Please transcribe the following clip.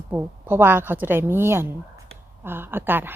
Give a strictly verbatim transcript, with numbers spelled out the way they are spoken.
ปลูก เพราะว่าเขาจะได้มีอั่น อ่าอากาศ